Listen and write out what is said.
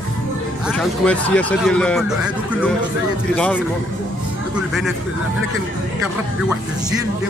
واش عندكم هذه السياسة ديال هادو كلهم إظهار هادو البنات؟ حنا كنربي واحد الجيل اللي.